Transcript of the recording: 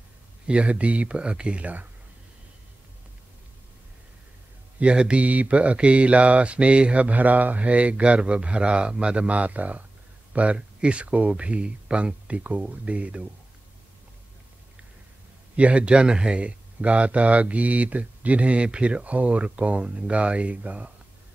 यह दीप अकेला। यह दीप अकेला स्नेह भरा है, गर्व भरा मदमाता, पर इसको भी पंक्ति को दे दो। यह जन है गाता गीत जिन्हें फिर और कौन गाएगा।